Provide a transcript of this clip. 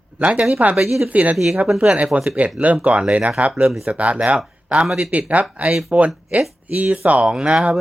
หลังจากที่ผ่านไป 24 นาทีครับเพื่อนๆ iPhone 11 เริ่มก่อนเลยนะครับ เริ่ม restart แล้ว ตามมาติดๆครับ iPhone SE 2 นะครับ